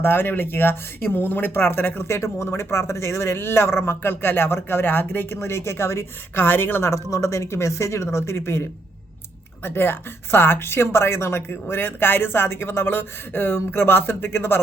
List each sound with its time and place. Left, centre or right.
0.0 s speech: left
6.9 s speech: left
9.6 s speech: left